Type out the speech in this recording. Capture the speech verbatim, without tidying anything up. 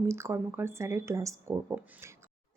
অমিত কর্মকার স্যারের ক্লাস করব।